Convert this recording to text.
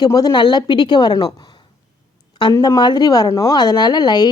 போது நல்லா பிடிக்க வரணும், அந்த மாதிரி வரணும். அதனால்.